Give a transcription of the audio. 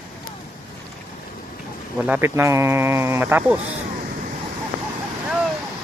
Malapit nang matapos.